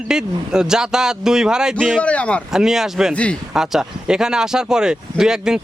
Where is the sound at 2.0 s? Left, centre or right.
Centre.